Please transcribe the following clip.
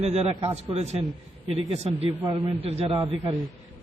যারা কাজ করেছেন, এডুকেশন ডিপার্টমেন্টের যারা আধিকারিক।